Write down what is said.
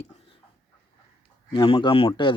നമുക്ക് ആ മുട്ട.